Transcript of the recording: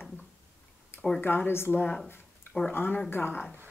Or God is love, or honor God.